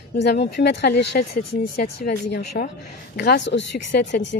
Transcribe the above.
Nous avons pu mettre à l'échelle cette initiative à Ziguinchor grâce au succès de cette